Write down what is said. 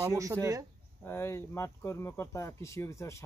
পরামর্শ দিয়ে এই মাঠ কর্মকর্তা কৃষি অফিসার।